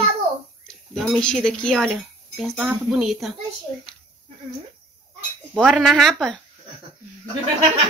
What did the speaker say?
Deu uma mexida aqui, olha. Pensa numa rapa bonita. Bora na rapa.